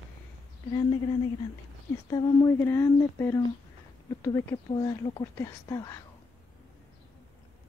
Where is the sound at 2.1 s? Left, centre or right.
Centre.